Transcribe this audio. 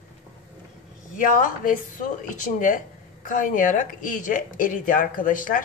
Yağ ve su içinde kaynayarak iyice eridi arkadaşlar.